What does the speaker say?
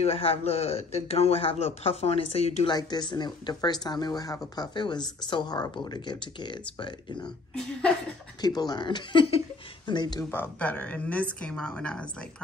You would have the gum would have a little puff on it, so you do like this, and the first time it would have a puff. It was so horrible to give to kids, but you know, people learn and they do about better. And this came out when I was like